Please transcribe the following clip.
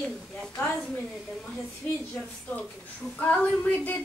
Яка змінити може світ жорстокий. Шукали ми.